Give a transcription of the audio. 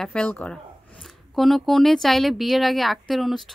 Raffle করা। কোনো কনে চাইলে বিয়ের আগে আক্তের অনুষ্ঠান।